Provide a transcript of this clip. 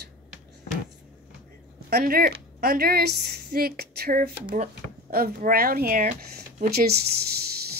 Under his thick turf of brown hair, which is